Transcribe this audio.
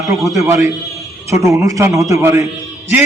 নাটক হতে পারে, ছোট অনুষ্ঠান হতে পারে, যে।